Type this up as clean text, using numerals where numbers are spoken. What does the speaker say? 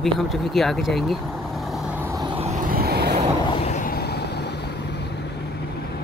अभी हम जो है कि आगे जाएंगे।